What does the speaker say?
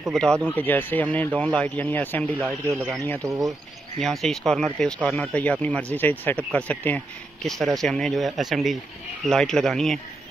आपको बता दूं कि जैसे हमने डाउन लाइट यानी SMD light जो लगानी है तो वो यहाँ से इस कॉर्नर पे उस कॉर्नर पे या अपनी मर्ज़ी से सेटअप कर सकते हैं किस तरह से हमने जो है SMD light लगानी है।